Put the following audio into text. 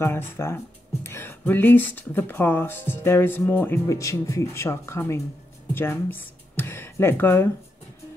Guys, that. Released the past. There is more enriching future coming, gems. Let go.